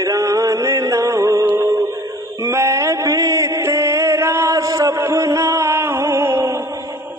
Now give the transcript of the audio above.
न हो, मैं भी तेरा सपना हूँ।